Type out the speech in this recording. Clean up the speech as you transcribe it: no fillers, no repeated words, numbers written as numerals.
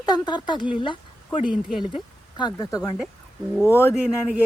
ಅಂತ ಅರ್ಥ ಆಗಲಿಲ್ಲ. ಕೊಡಿ ಅಂತ ಹೇಳಿದೆ. ಕಾಗದ ತಗೊಂಡೆ, ಓದಿ ನನಗೆ.